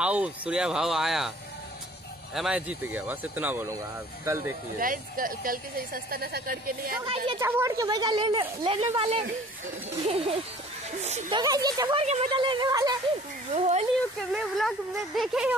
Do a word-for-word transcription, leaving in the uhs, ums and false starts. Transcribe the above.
आओ सूर्या भाव आया, एम आई जीत गया, बस इतना बोलूंगा। कल देखिए गाइस, कल, कल के सही सस्ता नशा करके नहीं आया। तो गाइस ये चपोड़ के मजा लेने लेने वाले तो गाइस ये चपोड़ के मजा लेने वाले होली में ब्लॉग में देखे।